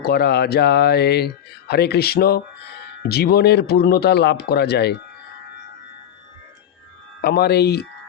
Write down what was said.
করা যায়। হরে কৃষ্ণ। জীবনের পূর্ণতা লাভ করা যায়। আমার এই।